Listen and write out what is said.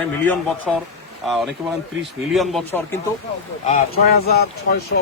Million বছর, অনেকে বলেন 30 মিলিয়ন বছর, কিন্তু 6600।